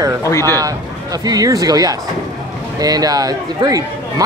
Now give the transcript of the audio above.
Oh, he did? A few years ago, yes. And very.